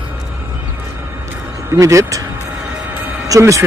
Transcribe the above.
Immediate 40 fit.